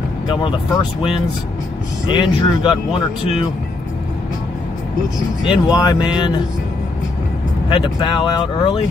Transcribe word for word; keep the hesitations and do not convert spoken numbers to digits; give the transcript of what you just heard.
Got one of the first wins. Andrew got one or two. N Y Man had to bow out early.